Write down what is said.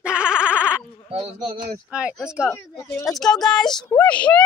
All right, let's go, guys. All right, let's go. Let's go, guys. We're here.